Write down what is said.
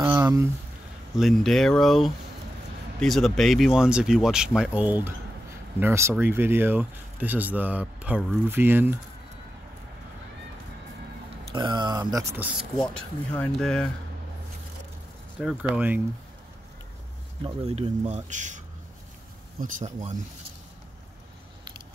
Lindero. These are the baby ones if you watched my old nursery video. This is the Peruvian. That's the squat behind there. They're growing, not really doing much. What's that one?